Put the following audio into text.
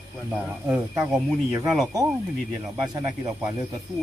တၢ်ဂီၤမူန့ၣ် ယရၤလီၤကိးမုၢ်နံၤဒဲးလီၤ. ဘၣ်ဆၣ်နာ်က့ဒီးပှၤလၢကသူၣ်